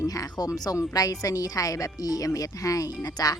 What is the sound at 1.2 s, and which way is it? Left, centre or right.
Speech, left.